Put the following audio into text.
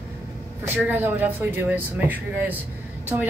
For sure, guys, I would definitely do it. So make sure you guys tell me.